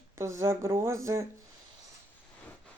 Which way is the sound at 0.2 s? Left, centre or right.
Right.